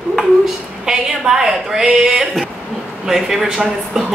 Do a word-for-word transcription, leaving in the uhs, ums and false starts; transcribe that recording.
Ooh, hanging by a thread. My favorite song is the